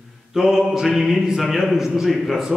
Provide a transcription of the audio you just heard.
To, że nie mieli zamiaru już dłużej pracować,